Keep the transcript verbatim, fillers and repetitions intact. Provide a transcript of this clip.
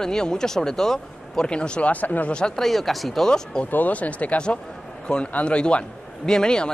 Sorprendido mucho, sobre todo porque nos, lo has, nos los has traído casi todos, o todos en este caso, con Android One. Bienvenido.